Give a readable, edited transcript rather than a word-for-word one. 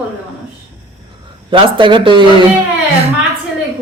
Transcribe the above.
বলবে মানুষ? রাস্তাঘাটে। মা ছেলে।